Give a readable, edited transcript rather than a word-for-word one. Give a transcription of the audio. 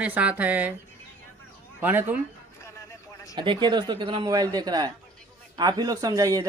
साथ है। कौन है तुम? देखिए दोस्तों कितना मोबाइल देख रहा है, आप ही लोग समझाइए।